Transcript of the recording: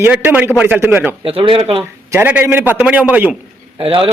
8 മണിക്ക് പണി സ്ഥലത്തിന് വരണം. എത്ര മണി ഇറക്കണം? ചില ടൈമിൽ 10 മണിയാകുമ്പോൾ കഴിയും. രാവിലെ.